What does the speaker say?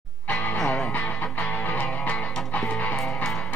All right.